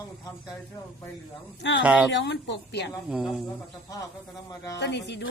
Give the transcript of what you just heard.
ต้องทำใจเรื่องใบเหลือง ครับ ใบเหลืองมันปวกเปียก รับกับสภาพก็ธรรมดา ตัวนี้สิดู